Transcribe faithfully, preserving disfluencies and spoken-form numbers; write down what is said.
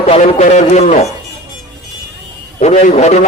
পালন করার জন্য উনি এই ঘটনা।